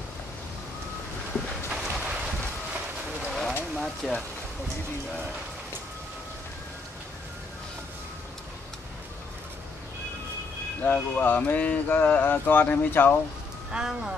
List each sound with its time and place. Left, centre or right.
1.7 s boat: centre
3.3 s a sound: centre
3.7 s speech: centre
10.8 s speech: left
13.7 s speech: centre